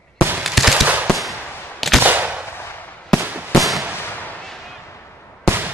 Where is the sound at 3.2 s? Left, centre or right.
Right.